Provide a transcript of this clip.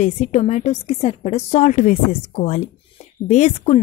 వేసి టొమాటోస్కి సరిపడా సాల్ట్ వేసేసుకోవాలి. వేసుకున్న.